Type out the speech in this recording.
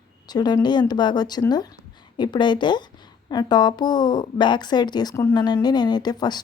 చూడండి ఎంత బాగా వచ్చిందో. ఇప్పుడైతే top back side తీసుకుంటున్నానండి నేనైతే. ఫస్ట్.